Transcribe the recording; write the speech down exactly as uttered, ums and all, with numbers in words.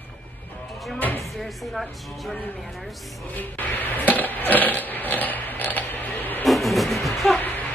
Did your mom seriously not teach you any manners?